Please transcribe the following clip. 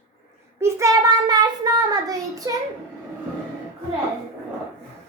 Bizde yaban mersini olmadığı için kuru erik.